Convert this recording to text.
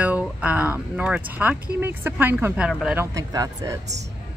Noritake makes a pine cone pattern, but I don't think that's it.